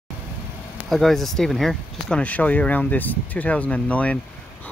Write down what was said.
Hi guys, it's Stephen here. Just going to show you around this 2009